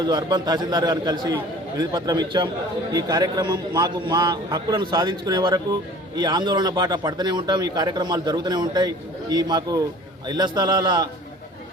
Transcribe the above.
Urban తహసీల్దార్ గారిని కలిసి వినతిపత్రం ఇచ్చాం. ఈ కార్యక్రమం మాకు మా హక్కులను సాధించుకునే వరకు ఈ ఆందోళన బాట పడుతూనే ఉంటాం. ఈ కార్యక్రమాలు జరుగుతూనే ఉంటాయి. ఈ మాకు ఇళ్ల స్థలాల